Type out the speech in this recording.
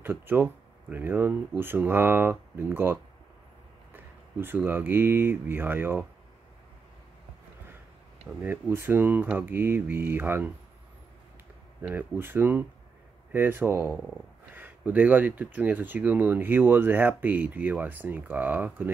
붙었죠? 그러면 우승하는 것, 우승하기 위하여, 그 다음에 우승하기 위한, 그 다음에 우승해서. 요 네 가지 뜻 중에서 지금은 he was happy 뒤에 왔으니까 그는.